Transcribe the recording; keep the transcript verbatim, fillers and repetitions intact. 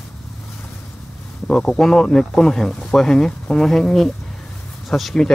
要はここの根っこの辺、ここら辺ね、この辺に挿し木みたい。